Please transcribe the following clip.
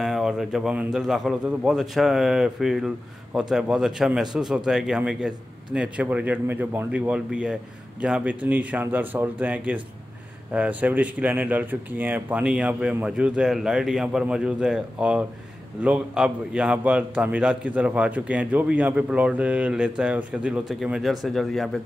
और जब हम अंदर दाखिल होते हैं तो बहुत अच्छा फील होता है, बहुत अच्छा महसूस होता है कि हम एक इतने अच्छे प्रोजेक्ट में जो बाउंड्री वॉल भी है, जहाँ पे इतनी शानदार सहूलतें हैं कि सेवरेज की लाइनें डल चुकी हैं, पानी यहाँ पे मौजूद है, लाइट यहाँ पर मौजूद है और लोग अब यहाँ पर तामीरात की तरफ आ चुके हैं। जो भी यहाँ पे प्लॉट लेता है उसका दिल होता है कि मैं जल्द से जल्द यहाँ पे।